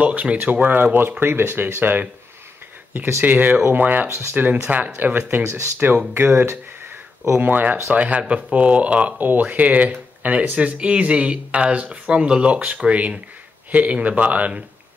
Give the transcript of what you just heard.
Locks me to where I was previously. So you can see here all my apps are still intact, everything's still good. All my apps that I had before are all here, and it's as easy as from the lock screen hitting the button.